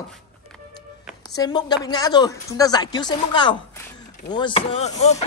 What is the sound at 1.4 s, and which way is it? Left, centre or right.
A woman's voice, centre.